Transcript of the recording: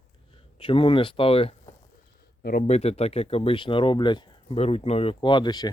Чому не стали робити так, як обично роблять, беруть нові вкладиші.